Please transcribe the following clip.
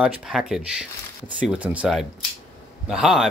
Package. Let's see what's inside. Aha, I